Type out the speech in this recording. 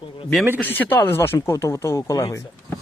Я ми тільки що читали з вашим колегою. Дивіться.